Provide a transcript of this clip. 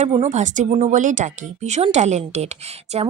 বুনু ভাস্তি বুনু বলেই ডাকি, ভীষণ ট্যালেন্টেড। যেমন।